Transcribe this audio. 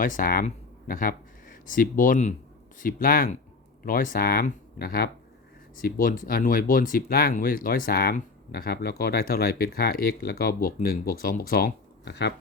103 นะครับ 10 บน 10 ล่าง 103 นะครับ 10 บนหน่วยบน 10 ล่างหน่วย103 นะครับ แล้วก็ได้เท่าไหร่เป็นค่า x แล้วก็บวก1บวก2บวก2นะครับ